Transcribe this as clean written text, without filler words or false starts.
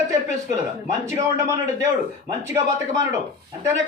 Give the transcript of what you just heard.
చెప్పేసుకోలేదా? మంచిగా ఉండమన్నాడు దేవుడు, మంచిగా బతకమన్నాడు, అంతేనే.